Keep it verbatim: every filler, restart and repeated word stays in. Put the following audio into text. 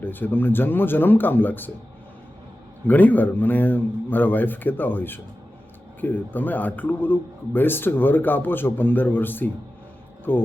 છે, તમને જન્મો જન્મ કામ લાગશે. ઘણીવાર મને મારા વાઈફ કહેતા હોય છે કે તમે આટલું બધું બેસ્ટ વર્ક આપો છો પંદર વર્ષથી, તો.